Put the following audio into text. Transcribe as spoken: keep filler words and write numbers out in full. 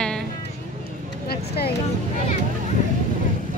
হ্যাঁ।